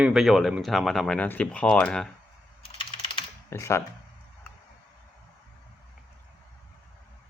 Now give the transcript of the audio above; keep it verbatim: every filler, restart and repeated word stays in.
มีประโยชน์เลยมึงจะทำมาทำไมนะสิบข้อนะฮะ ไอสัตว์